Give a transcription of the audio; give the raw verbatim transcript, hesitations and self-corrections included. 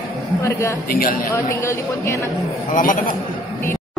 Warga tinggalnya. Oh, tinggal di Pontianak. Alamatnya, Pak? Di.